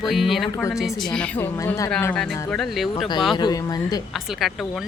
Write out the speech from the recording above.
పోయి వినుకొండ నుంచి 80 మంది ఒంగోలుకి రావడానికి కూడా లేవురా బాబు. ఒక 20 మంది. అసలు కట్ట.